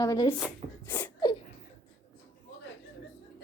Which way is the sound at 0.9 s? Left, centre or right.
Centre.